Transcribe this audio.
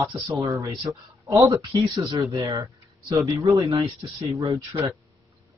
Lots of solar arrays. So all the pieces are there. So it'd be really nice to see Roadtrek.